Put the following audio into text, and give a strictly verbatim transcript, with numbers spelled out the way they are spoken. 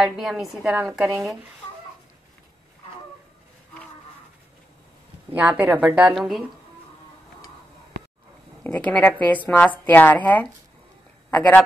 भी हम इसी तरह करेंगे। यहाँ पे रबड़ डालूंगी। देखिए मेरा फेस मास्क तैयार है। अगर आप।